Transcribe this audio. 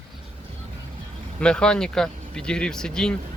Механіка, підігрів сидінь.